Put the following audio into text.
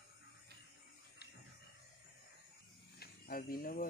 Albino.